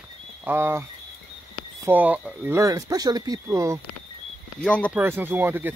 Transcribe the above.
for learn, especially people, younger persons who want to get